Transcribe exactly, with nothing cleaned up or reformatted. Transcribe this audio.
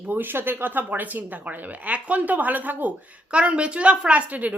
ভবিষ্যতের কথা পরে চিন্তা করা যাবে, এখন তো ভালো থাকুক। কারণ বেচুদা ফ্রাস্ট্রেটেড।